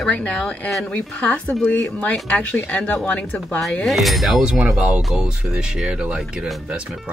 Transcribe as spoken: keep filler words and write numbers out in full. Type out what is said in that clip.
Right now, and we possibly might actually end up wanting to buy it. Yeah, that was one of our goals for this year, to like get an investment property.